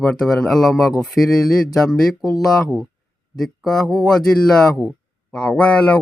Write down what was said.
পড়তে পারেন, আল্লাহুম্মা গফিরলি জামবি কুল্লাহু দিক্কাহু ওয়া জিল্লাহু ওয়া।